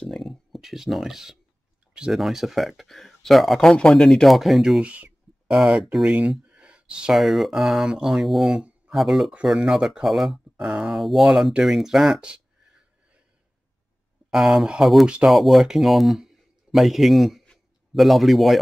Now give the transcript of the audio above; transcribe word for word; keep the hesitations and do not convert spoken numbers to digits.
Which is nice, which is a nice effect. So I can't find any Dark Angels uh, green, so um, I will have a look for another colour. Uh, while I'm doing that, um, I will start working on making the lovely white.